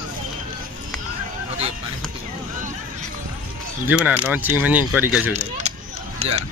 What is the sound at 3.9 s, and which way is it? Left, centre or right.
Speech, centre.